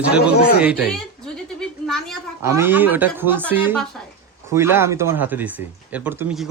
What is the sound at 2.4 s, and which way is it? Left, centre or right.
Speech, centre.